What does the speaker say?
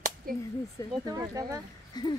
¿Qué? ¿Vos te vas a casar?